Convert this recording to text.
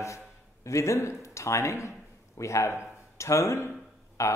Rhythm, timing. We have tone,